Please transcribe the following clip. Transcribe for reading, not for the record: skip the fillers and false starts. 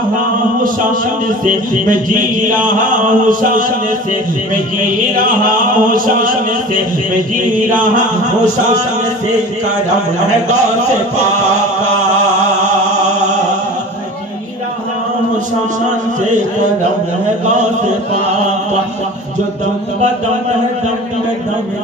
हूँ शान से, मैं जी रहा हूँ शान से, मैं जी रहा हूँ शान से, मैं जी रहा हूँ शान से, करम है गौसे पाक का। मैं जी रहा हूँ शान से, करम है गौसे पाक का। जो दम बदम है दम में दम।